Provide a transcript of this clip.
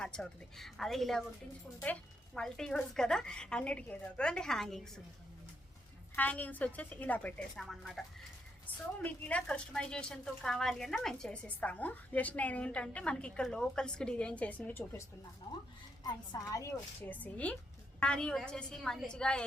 Match అవుతుంది. అదే ఇలా కుట్టించుకుంటే మల్టీ యూజ్ కదా, అన్నిటికీ యూజ్ అవుతుంది. అంటే హ్యాంగింగ్స్ వచ్చేసి ఇలా పెట్టేసామన్నమాట. సో మీకు ఇలా కస్టమైజేషన్తో కావాలి అన్నా మేము చేసిస్తాము. జస్ట్ నేను ఏంటంటే మనకి ఇక్కడ లోకల్స్కి డిజైన్ చేసినవి చూపిస్తున్నాను. అండ్ శారీ వచ్చేసి మంచిగా.